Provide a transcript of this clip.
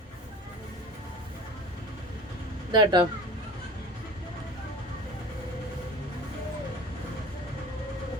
ഇതാട്ടോ.